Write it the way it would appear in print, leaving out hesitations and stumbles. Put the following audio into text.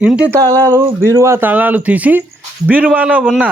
ఇంటి తాళాలు, బీరువా తాళాలు తీసి బీరువాలో ఉన్న